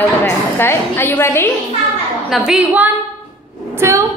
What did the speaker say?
Over there, okay? Are you ready? Now V, 1, 2.